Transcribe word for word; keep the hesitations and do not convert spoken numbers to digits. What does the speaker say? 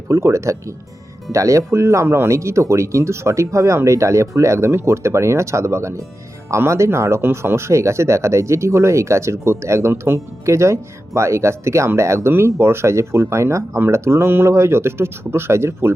ফুল করে থাকি। ডালিয়া ফুল আমরা অনেকেই তো করি, কিন্তু সঠিকভাবে আমরা এই ডালিয়া ফুল একদমই করতে পারি না ছাদ বাগানে। আমাদের নানা রকম সমস্যা এই গাছে দেখা দেয়, যেটি হলো এই গাছের গ্রোথ একদম থমকে যায় বা এই গাছ থেকে আমরা একদমই বড় সাইজের ফুল পাই না, আমরা তুলনামূলকভাবে যথেষ্ট ছোটো সাইজের ফুল।